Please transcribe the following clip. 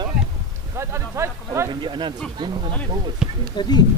Aber wenn die anderen zu dumm sind, Tore zu schießen. Ja, die.